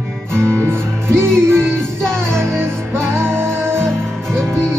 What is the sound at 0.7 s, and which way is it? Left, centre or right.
Music, right.